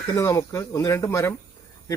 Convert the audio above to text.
പിന്നെ നമുക്ക് ഒന്ന് രണ്ട് മരം ഈ